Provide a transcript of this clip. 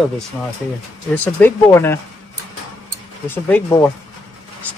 This knife here. It's a big boy now. It's a big boy.